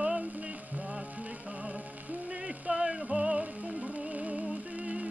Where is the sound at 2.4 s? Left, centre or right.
Right.